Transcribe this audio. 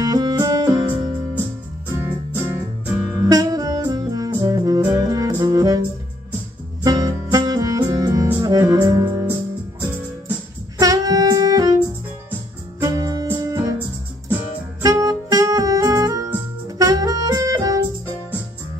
(no speech)